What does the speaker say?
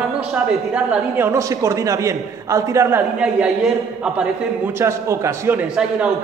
No sabe tirar la línea o no se coordina bien al tirar la línea y ayer aparece en muchas ocasiones. Hay una